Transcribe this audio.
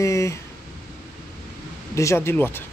Deja diluat.